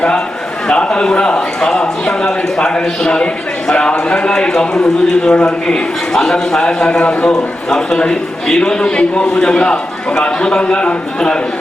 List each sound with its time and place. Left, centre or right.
0.7 s a man's voice: centre
7.0 s a man's voice: left
7.3 s a man's voice: centre